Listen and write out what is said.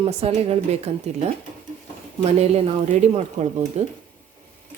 ಮಸಾಲೆಗಳು ಬೇಕಂತಿಲ್ಲ, ಮನೆಯಲ್ಲೇ ನಾವು ರೆಡಿ ಮಾಡ್ಕೊಳ್ಬೋದು.